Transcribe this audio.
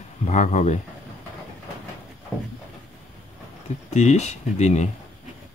ভাগ হবে 30 দিনে।